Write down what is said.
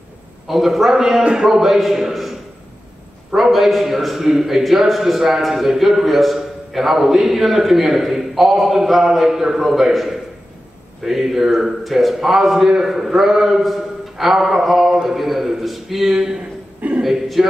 On the front end, probationers. Probationers who a judge decides is a good risk, and I will leave you in the community, often violate their probation. They either test positive for drugs, alcohol, they get in a dispute, they just